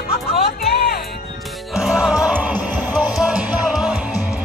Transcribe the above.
โอเค